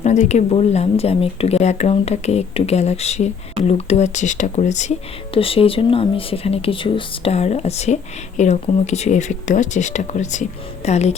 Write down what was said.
আপনাদেরকে বললাম যে আমি একটু ব্যাকগ্রাউন্ডটাকে একটু গ্যালাক্সির লুক দেওয়ার চেষ্টা করেছি, তো সেই জন্য আমি সেখানে কিছু স্টার আছে এরকমও কিছু এফেক্ট দেওয়ার চেষ্টা করেছি। তাহলে।